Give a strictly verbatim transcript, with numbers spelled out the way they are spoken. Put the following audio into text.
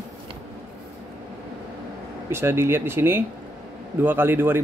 Bisa dilihat di sini dua kali dua ribu.